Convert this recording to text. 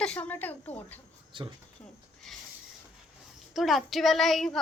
সামনেটা একটু ওঠা। চলো। তো রাত্রিবেলায়।